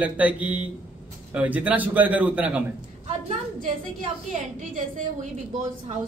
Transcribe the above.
लगता है कि जितना शुक्र करूँ उतना कम है। अदनान, जैसे कि आपकी एंट्री जैसे हुई big boss house.